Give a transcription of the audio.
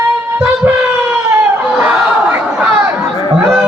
তাকবীর!